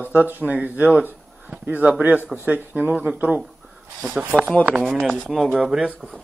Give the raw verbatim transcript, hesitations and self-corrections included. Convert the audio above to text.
Достаточно их сделать из обрезков всяких ненужных труб. Вот сейчас посмотрим, у меня здесь много обрезков.